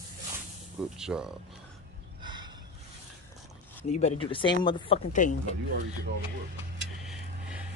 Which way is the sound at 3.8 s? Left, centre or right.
Left.